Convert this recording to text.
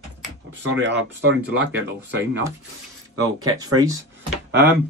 I'm sorry, I'm starting to like that little saying now, little catchphrase.